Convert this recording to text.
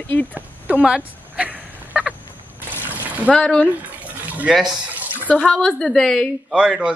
Eat too much. Varun. Yes. So how was the day? Oh, it was.